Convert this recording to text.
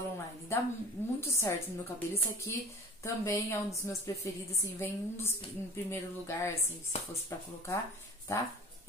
Online. Dá muito certo no meu cabelo. Esse aqui também é um dos meus preferidos, assim, vem um dos em primeiro lugar, assim, se fosse pra colocar, tá?